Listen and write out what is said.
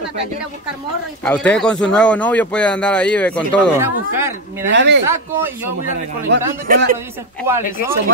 A usted con su nuevo novio puede andar ahí, ve, con todo. Voy a buscar, me da el saco y yo voy a ir recolectando y tú me dices cuáles son.